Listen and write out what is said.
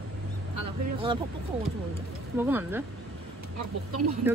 아, 나 흘렸어. 나 퍽퍽한 거 좋은데. 먹으면 안 돼? 막 먹던 거.